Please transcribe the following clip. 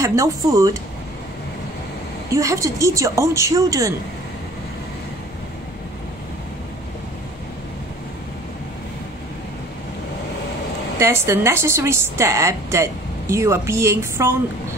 Have no food, you have to eat your own children. That's the necessary step that you are being thrown.